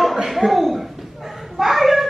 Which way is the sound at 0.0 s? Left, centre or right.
Centre.